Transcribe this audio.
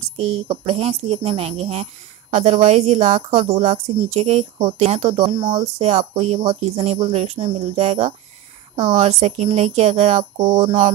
के कपड़े हैं इसलिए इतने महंगे हैं। अदरवाइज़ ये लाख और 2 लाख से नीचे के होते हैं। तो डॉल्फिन मॉल से आपको ये बहुत रीज़नेबल रेट्स में मिल जाएगा। और सेकेंडली कि अगर आपको नॉर्मल।